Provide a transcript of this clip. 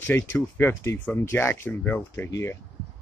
Say 250 from Jacksonville to here.